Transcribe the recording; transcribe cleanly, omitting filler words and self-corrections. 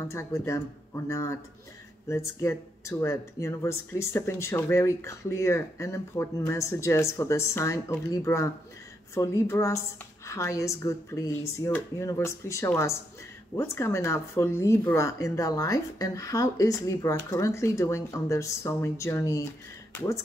Contact with them or not. Let's get to it. Universe, please step in, show very clear and important messages for the sign of Libra. For Libra's highest good, please. Your universe, please show us what's coming up for Libra in their life and how is Libra currently doing on their soulmate journey. What's